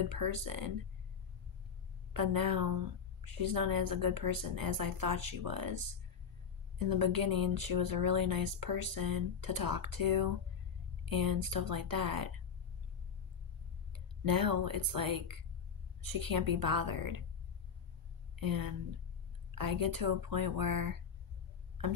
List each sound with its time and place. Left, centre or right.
0.1 s a woman's voice: right
2.1 s a woman's voice: right
13.9 s a woman's voice: right
18.4 s a woman's voice: right